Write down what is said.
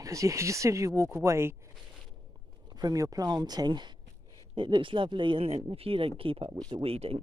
Because as soon as you walk away from your planting, it looks lovely, and then if you don't keep up with the weeding,